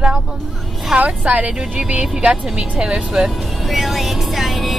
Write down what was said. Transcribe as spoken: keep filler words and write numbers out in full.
Album. How excited would you be if you got to meet Taylor Swift? Really excited.